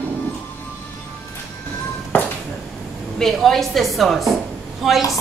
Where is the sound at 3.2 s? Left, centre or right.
Centre.